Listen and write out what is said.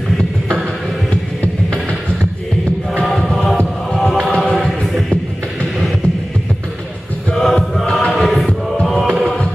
Kingdom authority.